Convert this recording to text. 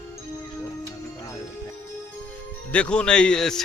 দেখুন এই।